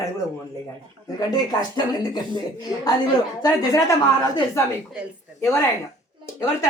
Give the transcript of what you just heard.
అది కూడా ఓన్లే కానీ, ఎందుకంటే కష్టం, ఎందుకంటే అది కూడా సరే. దశరథ మహారాజు తెలుసా మీకు? ఎవరైనా? ఎవరు?